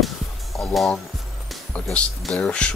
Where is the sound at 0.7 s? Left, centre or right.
Centre.